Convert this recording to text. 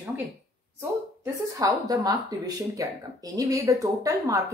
Okay. So this is how the mark division can come. Anyway, the total mark